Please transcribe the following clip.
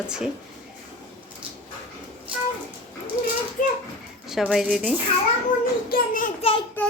আছি। সবাই রেডি? খালামুনি কেনে যাইতে।